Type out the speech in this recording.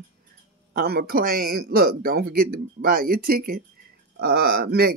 I'm a claim. Look, don't forget to buy your ticket. Meg.